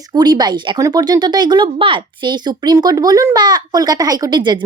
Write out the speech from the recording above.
20-22, এখনো পর্যন্ত তো এগুলো বাদ, সেই সুপ্রিম কোর্ট বলুন বা কলকাতা হাইকোর্টের জাজমেন্ট।